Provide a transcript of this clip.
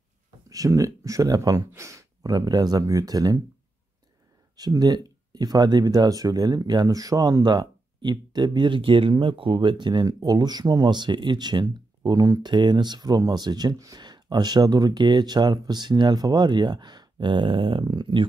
Şimdi şöyle yapalım. Burayı biraz da büyütelim. Şimdi ifadeyi bir daha söyleyelim. Yani şu anda ipte bir gerilme kuvvetinin oluşmaması için, bunun T'nin sıfır olması için aşağı doğru G çarpı sin alfa var ya,